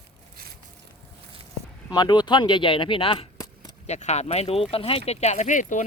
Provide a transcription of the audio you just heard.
มาดูท่อนใหญ่ๆนะพี่นะ จะขาดไหมดูกันให้จะๆนะพี่ตัว